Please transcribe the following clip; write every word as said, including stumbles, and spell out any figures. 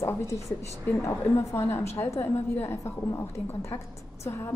Auch wichtig, ich bin auch immer vorne am Schalter, immer wieder, einfach um auch den Kontakt zu haben.